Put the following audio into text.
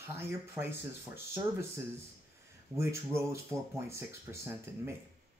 Higher prices for services, which rose 4.6% in May.